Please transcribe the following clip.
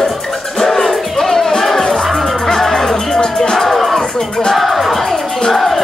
Somewhere.